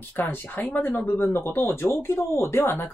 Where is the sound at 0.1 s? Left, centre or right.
Left.